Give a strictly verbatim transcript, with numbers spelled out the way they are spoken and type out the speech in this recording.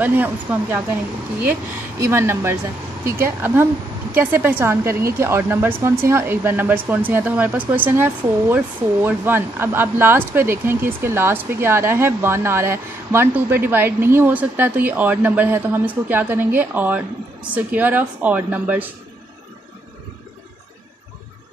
है उसको हम क्या कहेंगे कि ये इवन नंबर्स हैं। ठीक है, अब हम कैसे पहचान करेंगे कि ऑड नंबर्स कौन से हैं और इवन नंबर्स कौन से हैं? तो हमारे पास क्वेश्चन है four four one. अब आप लास्ट पे देखें कि इसके लास्ट पे क्या आ रहा है, वन आ रहा है। वन टू पे डिवाइड नहीं हो सकता, तो ये ऑड नंबर है, तो हम इसको क्या करेंगे, odd, square of odd numbers.